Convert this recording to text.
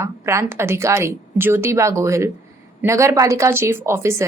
પ્રાંત અધિકારી જ્યોતિબા ગોહિલ, નગરપાલિકા ચીફ ઓફિસર.